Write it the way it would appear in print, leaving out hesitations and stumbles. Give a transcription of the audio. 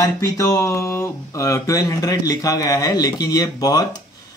MRP तो 1200 लिखा गया है, लेकिन ये बहुत